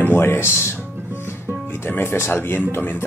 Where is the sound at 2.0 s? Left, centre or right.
Left.